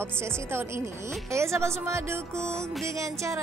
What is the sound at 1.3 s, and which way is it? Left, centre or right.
Speech, right.